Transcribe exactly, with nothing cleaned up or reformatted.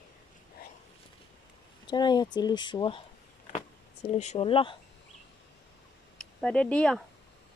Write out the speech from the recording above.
Cho nên chỉ lư sủa, chỉ lư sủa lo. Bà đi đi à.